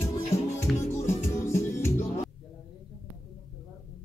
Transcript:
Hacia la derecha, como pueden observar, un